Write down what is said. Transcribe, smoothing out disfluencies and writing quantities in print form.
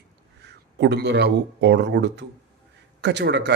കുടുംബറാവു order കൊടുത്തു. കച്ചവടക്കാർ.